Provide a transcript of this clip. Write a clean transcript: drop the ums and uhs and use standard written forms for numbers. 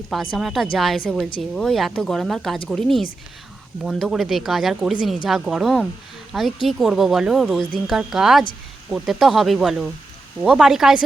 পাশে আমার একটা যা এসে বলছে, ওই এত গরম আর কাজ করিনিস, বন্ধ করে দে, কাজ আর করিস নি, যা গরম। আমি কী করবো বলো, রোজ দিনকার কাজ করতে তো হবেই বলো। ও বাড়ি কাজ।